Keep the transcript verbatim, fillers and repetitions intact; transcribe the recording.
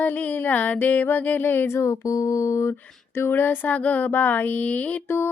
लीला देव गेले झोपून. तुळसा ग बाई तू.